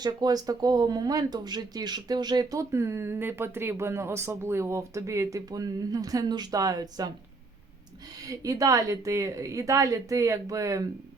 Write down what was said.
Якогось такого моменту в житті, що ти вже і тут не потрібен особливо, в тобі, типу, ну, не нуждаються. І далі ти якби.